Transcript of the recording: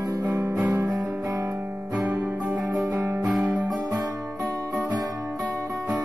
(no speech)